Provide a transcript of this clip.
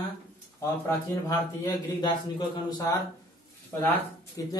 और प्राचीन भारतीय ग्रीक दार्शनिकों के अनुसार पदार्थ कितने?